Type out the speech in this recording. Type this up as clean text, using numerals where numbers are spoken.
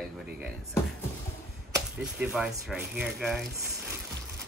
What do you got inside? This device right here, guys.